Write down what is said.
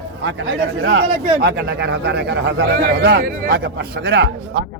আগে 11,000, 11,000, 11,000, আগে 500 গ্রা।